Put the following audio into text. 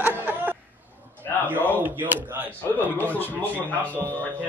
Yo, guys. I live a Muslim household, bro. I can't.